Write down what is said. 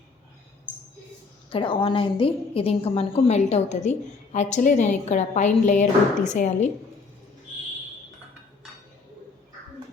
ఇక్కడ ఆన్ అయింది. ఇది ఇంకా మనకు మెల్ట్ అవుతుంది. యాక్చువల్లీ నేను ఇక్కడ పైన లేయర్ కూడా తీసేయాలి.